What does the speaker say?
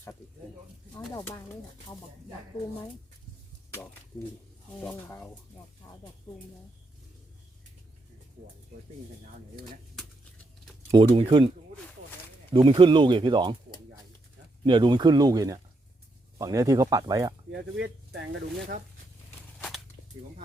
ครับ อ๋อดอกบานเลยเหรอเอาดอกตูมไหม ดอกนี่ดอกขาว ดอกขาวดอกตูมเลย ห่วงตัวปิ้งกันยาวหน่อยอยู่นะ โหดูมันขึ้น ดูมันขึ้นลูกเลยพี่ต๋อง ห่วงใหญ่นะ เนี่ยดูมันขึ้นลูกเลยเนี่ย ฝั่งเนี้ยที่เขาปัดไว้อะ เฮียสวิตแต่งกระดุมนะครับที่ผม